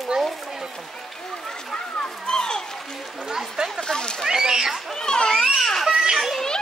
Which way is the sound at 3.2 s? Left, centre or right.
Centre.